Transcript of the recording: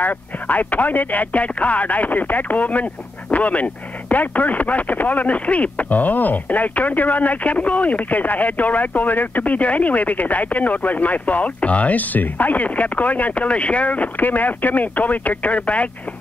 I pointed at that car, and I said, that woman, that person must have fallen asleep. Oh. And I turned around and I kept going because I had no right over there to be there anyway because I didn't know it was my fault. I see. I just kept going until the sheriff came after me and told me to turn back.